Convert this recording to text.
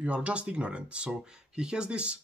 You are just ignorant. So he has this.